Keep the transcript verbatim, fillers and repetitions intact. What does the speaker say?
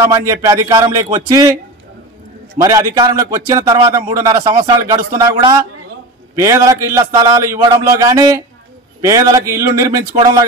అని చెప్పి అధికారంలోకి వచ్చి మరి అధికారంలోకి వచ్చిన తర్వాత మూడున్నర సంవత్సరాలు గడుస్తున్నా కూడా పేదలకు ఇళ్ల స్థలాలు ఇవ్వడంలో కానీ పేదలకు ఇల్లు నిర్మించుకోవడంలో.